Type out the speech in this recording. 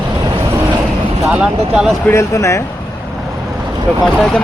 చాలా అంటే చాలా స్పీడ్ వెళ్తున్నాయి. సో ఫస్ట్ అయితే.